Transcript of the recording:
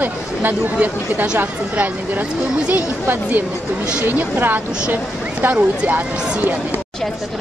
На двух верхних этажах Центральный городской музей и в подземных помещениях ратуши, второй театр Сиены. Часть, которая